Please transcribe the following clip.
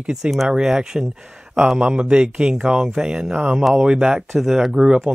You could see my reaction. I'm a big King Kong fan. All the way back to I grew up on